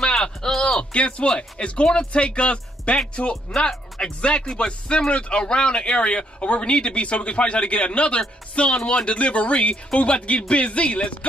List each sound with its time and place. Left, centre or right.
0.0 s speech: centre